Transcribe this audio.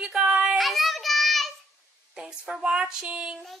You guys. I love you guys. Thanks for watching.